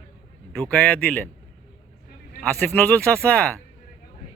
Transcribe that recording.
ঢুকাইয়া দিলেন। আসিফ নজরুল চাচা।